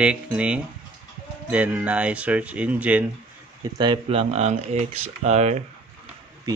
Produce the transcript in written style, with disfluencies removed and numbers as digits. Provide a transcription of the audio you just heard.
Click ni, then na search engine, i-type lang ang XRP.